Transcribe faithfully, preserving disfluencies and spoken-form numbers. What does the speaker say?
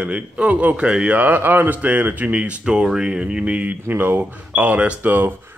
It. Oh, okay, yeah, I, I understand that you need story and you need, you know, all that stuff.